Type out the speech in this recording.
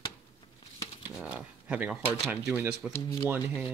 Having a hard time doing this with one hand.